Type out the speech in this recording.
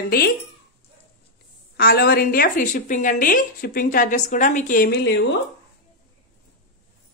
అండి. All over India free shipping అండి. Shipping charges కూడా మీకు ఏమీ లేవు.